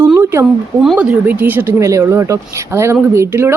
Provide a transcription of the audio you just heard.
99 രൂപ ടീഷർട്ടിന് വിലയുള്ളൂ കേട്ടോ. അതായത് നമുക്ക് വീട്ടിലൂടെ.